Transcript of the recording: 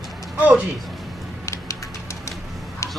Oh, jeez.